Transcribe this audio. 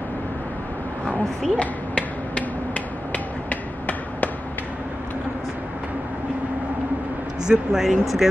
I don't see it. Zip lining to go.